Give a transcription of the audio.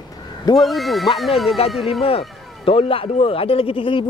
2,000 maknanya gaji 5. Tolak 2, ada lagi 3,000.